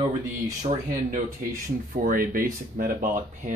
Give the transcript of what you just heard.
Over the shorthand notation for a basic metabolic panel.